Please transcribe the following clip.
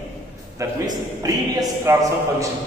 That means previous transfer function.